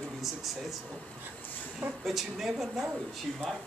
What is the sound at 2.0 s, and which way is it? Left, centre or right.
Speech, centre.